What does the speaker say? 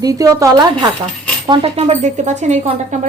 দ্বিতীয় তলা, Dhaka. Contact number দেখতে পাচ্ছেন, এই কন্ট্যাক্ট নাম্বার।